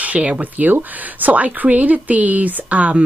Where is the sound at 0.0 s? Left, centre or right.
Right.